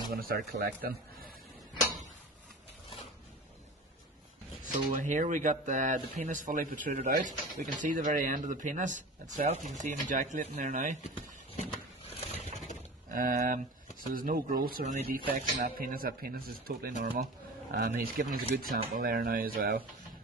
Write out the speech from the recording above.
I'm going to start collecting. So here we got the penis fully protruded out. We can see the very end of the penis itself. You can see him ejaculating there now. So there's no growth or any defects in that penis. That penis is totally normal. And he's giving us a good sample there now as well.